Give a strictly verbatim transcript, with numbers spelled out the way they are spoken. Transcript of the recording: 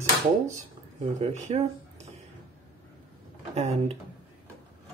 Holes over here, and